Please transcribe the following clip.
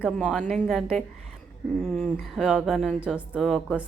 ఇంకా మార్నింగ్ అంటే యోగా నుంచి వస్తూ ఒక్కోసారి.